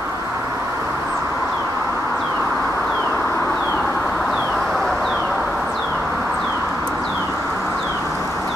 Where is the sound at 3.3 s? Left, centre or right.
Left.